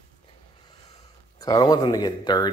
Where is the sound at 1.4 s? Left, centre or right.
Centre.